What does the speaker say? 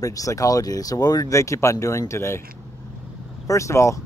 Psychology. So what would they keep on doing today? First of all,